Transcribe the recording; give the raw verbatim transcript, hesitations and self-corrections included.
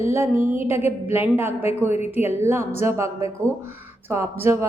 ಎಲ್ಲ ನೀಟಾಗಿ ಬ್ಲೆಂಡ್ ಆಗಬೇಕು, ಈ ರೀತಿ ಎಲ್ಲ ಅಬ್ಸರ್ವ್ ಆಗಬೇಕು. So observe.